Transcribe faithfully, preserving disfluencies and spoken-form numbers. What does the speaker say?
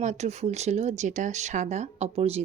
মাত্র ফুল ছিল যেটা সাদা অপরাজিতা।